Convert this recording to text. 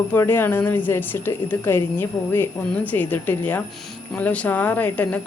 പൊടിയാണെന്ന് വിചാരിച്ചിട്ട് ഇത് കരിഞ്ഞ് പോവുകയോ ഒന്നും ചെയ്തിട്ടില്ല. നല്ല ഉഷാറായിട്ട് തന്നെ.